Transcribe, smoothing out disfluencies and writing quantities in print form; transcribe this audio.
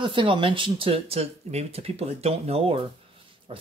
Another thing I'll mention to maybe to people that don't know or are